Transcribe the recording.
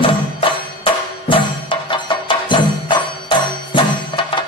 (no speech)